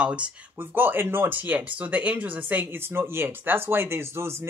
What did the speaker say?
We've got a not yet. So the angels are saying it's not yet. That's why there's those.